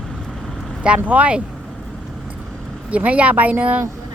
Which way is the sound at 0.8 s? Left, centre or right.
Right.